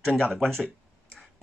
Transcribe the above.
增加的关税。